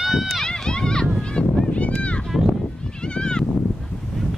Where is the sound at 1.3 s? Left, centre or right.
Left.